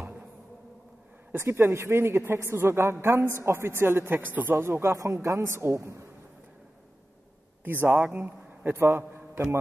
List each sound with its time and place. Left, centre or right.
1.3 s a woman's voice: right
4.6 s a woman's voice: right
4.8 s a woman's voice: right
7.6 s a man's voice: right